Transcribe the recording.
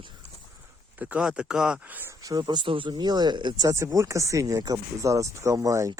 Така, така, що ви просто розуміли, ця цибулька синя, яка зараз така маленька.